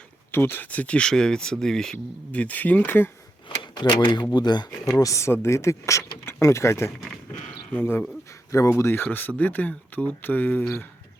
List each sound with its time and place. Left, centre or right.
0.3 s speech: left; by 2.0 s centre
2.3 s speech: centre
3.6 s speech: left
4.9 s speech: left
8.4 s speech: left
8.8 s speech: left